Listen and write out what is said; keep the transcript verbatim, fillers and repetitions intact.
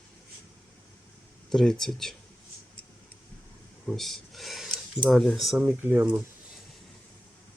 тридцять. Ось. Далі самі клеми.